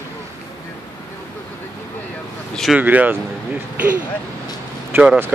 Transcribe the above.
Еще и грязные, видишь? Че, рассказывай?